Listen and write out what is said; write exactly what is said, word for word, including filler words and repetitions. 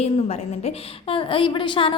എന്നും പറയുന്നുണ്ട്. ഇവിടെ ഷാനവാസ്.